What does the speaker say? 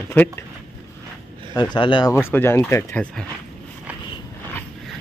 Fit. और साले हम उसको जानते हैं अच्छा सा।